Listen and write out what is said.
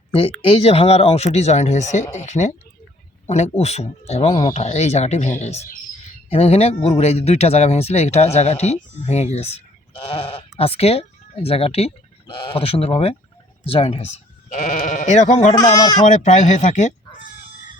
যে এই যে ভাঙার অংশটি জয়েন্ট হয়েছে, এখানে অনেক উঁচু এবং মোটা, এই জায়গাটি ভেঙে গেছে এবং এখানে গুড়গুড়ে এই দুইটা জায়গা ভেঙেছিল, এইটা জায়গাটি ভেঙে গিয়েছে। আজকে এই জায়গাটি কত সুন্দরভাবে জয়েন্ট হয়েছে। এরকম ঘটনা আমার খামারে প্রায় হয়ে থাকে।